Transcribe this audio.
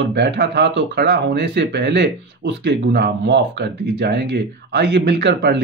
बैठा था तो खड़ा होने से पहले उसके गुनाह मुआफ़ कर दिए जाएंगे। आइए मिलकर पढ़।